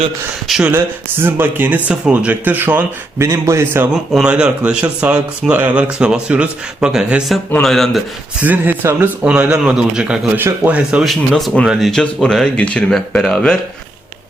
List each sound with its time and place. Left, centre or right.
0.7 s speech: right
1.9 s speech: centre
3.2 s a man's voice: right
4.1 s speech: centre
6.9 s speech: centre
8.4 s speech: centre
10.3 s speech: right
11.0 s speech: centre
11.9 s speech: centre